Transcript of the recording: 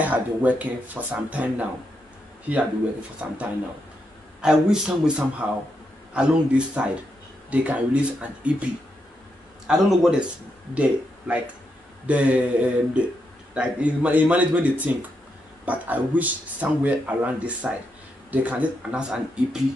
Has been working for some time now. He has been working for some time now. I wish some way somehow along this side they can release an EP. I don't know what is the like in management they think, but I wish somewhere around this side they can just announce an EP.